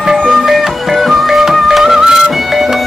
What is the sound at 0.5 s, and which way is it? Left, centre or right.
Music, centre.